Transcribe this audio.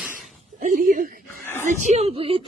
Олег, зачем вы это?